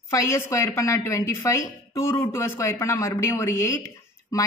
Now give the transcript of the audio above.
5 square பண்ணால் 25, 2 root 2 square பண்ணால் மறுபடியும் ஒரு 8.